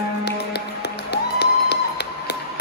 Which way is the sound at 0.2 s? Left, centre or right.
Left.